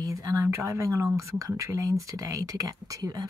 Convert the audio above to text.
And I'm driving along some country lanes today to get to a